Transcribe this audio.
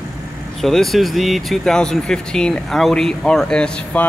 So this is the 2015 Audi RS5.